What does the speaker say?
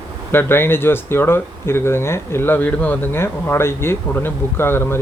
இல்லை ட்ரைனேஜ் வசதியோடு இருக்குதுங்க. எல்லா வீடுமே வந்துங்க வாடகைக்கு உடனே புக் ஆகிற மாதிரி.